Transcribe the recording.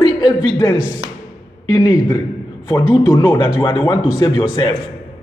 Evidence you need for you to know that you are the one to save yourself.